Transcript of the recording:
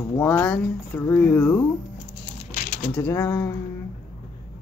1 through dun, dun, dun, dun.